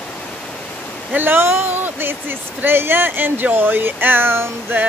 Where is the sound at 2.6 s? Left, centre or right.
Right.